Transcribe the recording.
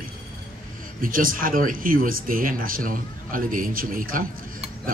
We just had our Heroes Day, a national holiday in Jamaica. That